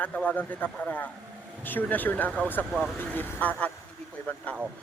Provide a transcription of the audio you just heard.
Tawagan kita para sure na sure na ang kausap mo at hindi po ibang tao.